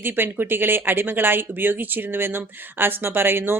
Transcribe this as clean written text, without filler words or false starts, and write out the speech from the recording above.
പെൺകുട്ടികളെ അടിമകളായി ഉപയോഗിച്ചിരുന്നുവെന്നും അസ്മ പറയുന്നു.